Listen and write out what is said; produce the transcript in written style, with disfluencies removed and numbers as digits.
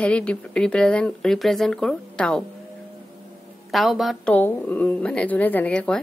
হেৰি ৰিপ্ৰেজেণ্ট কৰোঁ টাও, টাও বা টৌ, মানে যোনে যেনেকে কয়।